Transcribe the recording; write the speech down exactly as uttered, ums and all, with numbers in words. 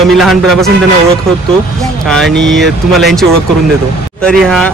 मी लहानपणापासून त्यांना ओळखतो आणि तुम्हाला यांची ओळख करून देतो. तर ह्या.